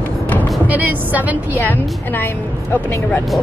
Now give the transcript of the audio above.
It is 7 p.m. and I'm opening a Red Bull.